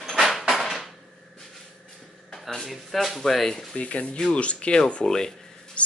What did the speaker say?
And in that way we can use carefully.